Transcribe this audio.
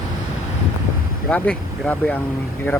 Grabe, grabe ang hirap.